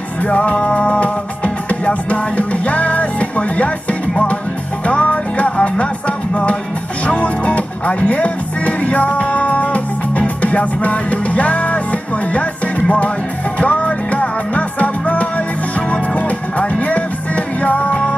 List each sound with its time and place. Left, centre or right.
0.2 s music: left
4.8 s music: left